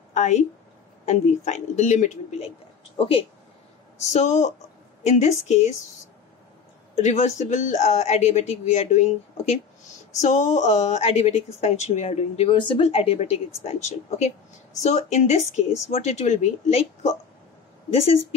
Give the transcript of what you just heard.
I and V final. The limit will be like that. Okay, so in this case, reversible adiabatic we are doing. Okay, so adiabatic expansion we are doing, reversible adiabatic expansion. Okay, so in this case, what it will be like, this is P.